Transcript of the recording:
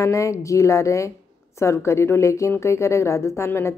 ने घी लारे सर्व करी रो, लेकिन कई करे राजस्थान में।